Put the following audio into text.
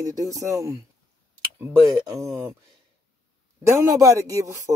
To do something. But don't nobody give a fuck.